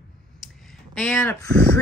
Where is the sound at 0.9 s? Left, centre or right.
Centre.